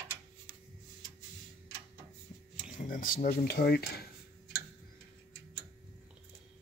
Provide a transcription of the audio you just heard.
And then snug them tight.